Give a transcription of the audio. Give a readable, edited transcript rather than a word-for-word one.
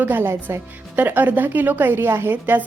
घालायचा आहे. तर अर्धा किलो कैरी आहे, त्या.